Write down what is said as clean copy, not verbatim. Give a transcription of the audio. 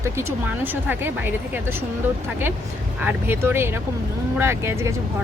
তো কিছু মানুষও থাকে, বাইরে থেকে এত সুন্দর থাকে, আর ভেতরে এরকম নোংরা গ্যাজ গ্যাজ ভরা।